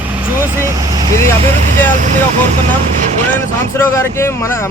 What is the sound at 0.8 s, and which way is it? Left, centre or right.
Vehicle, right.